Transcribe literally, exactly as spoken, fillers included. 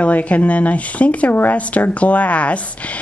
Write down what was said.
And then I think the rest are glass.